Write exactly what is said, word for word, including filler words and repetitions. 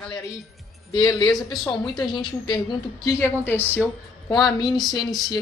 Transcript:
Galera aí, beleza? Pessoal, muita gente me pergunta o que que aconteceu com a mini C N C.